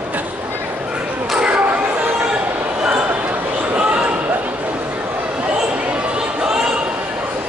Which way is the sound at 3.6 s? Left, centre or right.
Right.